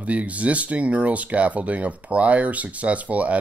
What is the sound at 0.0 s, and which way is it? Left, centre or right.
Speech, right.